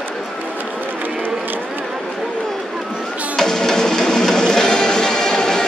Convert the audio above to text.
(no speech)